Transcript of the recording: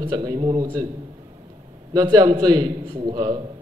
整个萤幕录制？那这样最符合。